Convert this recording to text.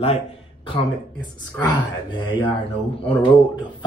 Like, comment, and subscribe, man. Y'all already know. On the road to